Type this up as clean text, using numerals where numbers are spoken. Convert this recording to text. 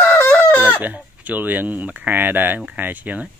លិចវាចូលវាមួយខែដែរមួយខែជាងហើយ។